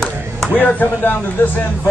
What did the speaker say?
We are coming down to this end.